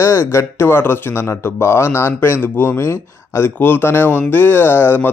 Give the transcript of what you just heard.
గట్టి వాటర్ వచ్చింది అన్నట్టు, బాగా నానిపోయింది భూమి. అది కూలుతూనే ఉంది. అది.